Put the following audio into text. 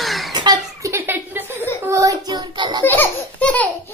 वो चूर का लगा।